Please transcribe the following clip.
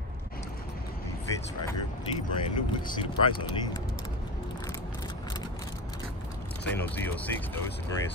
These Vits right here. These brand new. We can see the price on these. This ain't no Z06 though. It's a Grand.